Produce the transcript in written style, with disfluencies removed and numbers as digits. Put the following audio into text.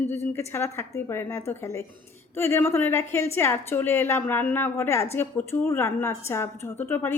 দুজনকে ছাড়া থাকতেই পারে না, এত খেলে। তো এদের মতন এরা খেলছে। আর চলে এলাম রান্নাঘরে। আজকে প্রচুর রান্নার চাপ, যতটা পারি।